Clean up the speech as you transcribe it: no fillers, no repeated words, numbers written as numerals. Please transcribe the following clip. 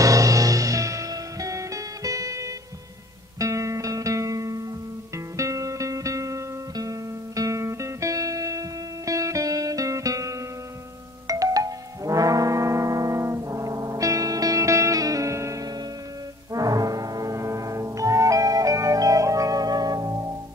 (no speech)